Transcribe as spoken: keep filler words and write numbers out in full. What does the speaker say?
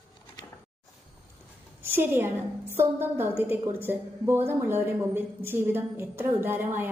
ശരിയാണ്, സ്വന്തം ദൗത്യത്തെക്കുറിച്ച് ബോധമുള്ളവരുടെ മുമ്പിൽ ജീവിതം എത്ര ഉദാരമായ.